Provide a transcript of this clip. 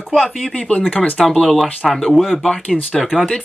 Quite a few people in the comments down below last time that were back in Stoke, and I did